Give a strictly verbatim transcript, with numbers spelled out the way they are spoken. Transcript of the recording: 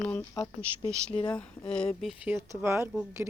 Bunun altmış beş lira e, bir fiyatı var. Bu gri.